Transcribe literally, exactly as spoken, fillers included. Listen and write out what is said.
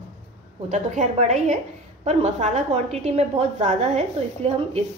होता तो खैर बड़ा ही है, पर मसाला क्वांटिटी में बहुत ज़्यादा है, तो इसलिए हम इस।